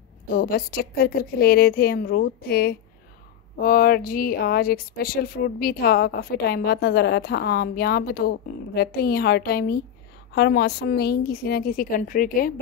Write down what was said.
तो बस चेक कर करके ले रहे थे। अमरूद थे और जी आज एक स्पेशल फ्रूट भी था, काफ़ी टाइम बाद नज़र आया था आम। यहाँ पे तो रहते ही हैं हर टाइम ही, हर मौसम में ही किसी ना किसी कंट्री के।